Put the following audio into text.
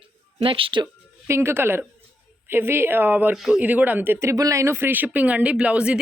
Next pink colour, heavy work. ఇది కూడా అంతే, 999 ఫ్రీ షిప్పింగ్ అండి. బ్లౌజ్ ఇది.